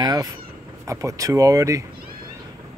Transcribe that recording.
I put two already.